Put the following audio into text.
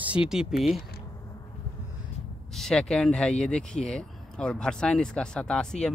CTP second है ये देखिए, और भरसाइन इसका 87 mm।